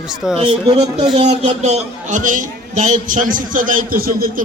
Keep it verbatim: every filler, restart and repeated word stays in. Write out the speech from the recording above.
এই গুরুত্ব দেওয়ার জন্য আমি দায়িত্ব সংশ্লিষ্ট দায়িত্বশীলদেরকে।